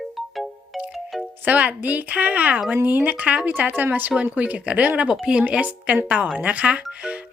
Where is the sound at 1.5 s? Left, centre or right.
Right.